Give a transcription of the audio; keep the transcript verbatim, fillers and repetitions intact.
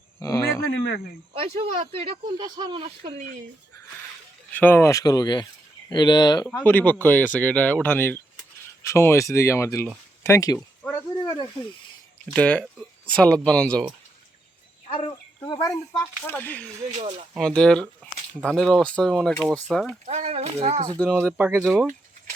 তুমি এক লাইন, আমি এক লাইন। ওই শুভ, তুই এটা কোনটা সর্বনাশ করলি? সর্বনাশ করবো কে, এটা পরিপক্ক হয়ে গেছে, এটা উঠানির সময় হয়েছে দেখি আমার দিল। Thank you. ওরা চুরি করে খালি। এটা সালাদ বানান যাবো। আর তুমি বাড়িতে পাঁচ ছটা দিছি। আমাদের ধানের অবস্থা এমন এক অবস্থা যে কিছুদিনের মধ্যে পাকে যাবো।